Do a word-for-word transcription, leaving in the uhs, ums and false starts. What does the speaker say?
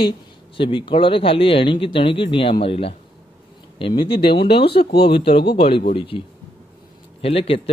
ସେ ବିକଳରେ ଖାଲି ଏଣିକି ତେଣିକି ଡିଆଁ ମାରିଲା। ଏମିତି ଡେଉଁ ଡେଉଁ ସେ କୂଅ ଭିତରକୁ ଗଳି ପଡ଼ିଛି। ହେଲେ କେତେ।